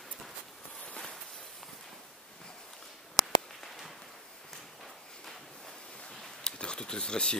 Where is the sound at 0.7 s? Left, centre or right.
Left.